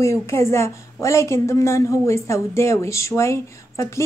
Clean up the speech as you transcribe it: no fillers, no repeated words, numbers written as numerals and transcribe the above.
وكذا، ولكن ضمنا هو سوداوي شوي. ف please.